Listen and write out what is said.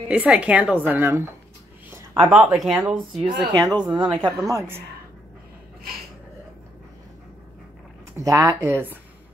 These had candles in them. I bought the candles, used the candles, and then I kept the mugs. That is.